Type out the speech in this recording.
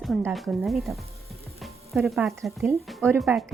ഉണ്ടാക്കുന്ന വിധം: ഒരു പാത്രത്തിൽ ഒരു പാക്കറ്റ്.